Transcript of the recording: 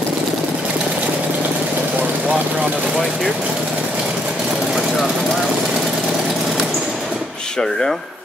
One more walk around on the bike here. One more shot of the miles. Shut her down.